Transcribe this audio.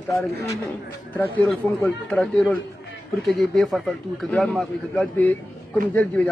Taariŋ tracteurolu, fonkolu, tracteurolu, pour que jee bee farfar tu, ka dulaalu maakoyi, ka dulaalu bee, comme jelu jiibee.